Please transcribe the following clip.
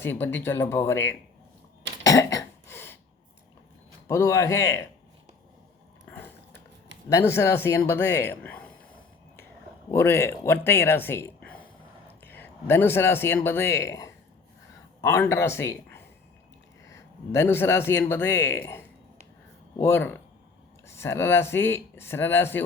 பற்றி சொல்லப் போகிறேன். பொதுவாக தனுசு ராசி என்பது ஒரு ஒற்றை ராசி. தனுசு ராசி என்பது ஆண் ராசி. தனுசு ராசி என்பது ஓர் சரராசி. சிரராசி.